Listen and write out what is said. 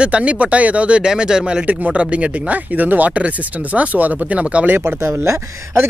தண்ணி பட்டா ஏதாவது டேமேஜ் ஆயிருமா எலக்ட்ரிக் மோட்டர் அப்படின்னு கேட்டிங்கன்னா இது வந்து வாட்டர் ரெசிஸ்டன்ஸ் தான். ஸோ அதை பற்றி நம்ம கவலையே பட தேவையில்லை. அதுக்கு.